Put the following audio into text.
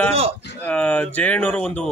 ಜಯಣ್ಣವರು ಒಂದು.